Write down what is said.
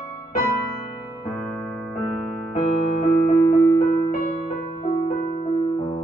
(no speech)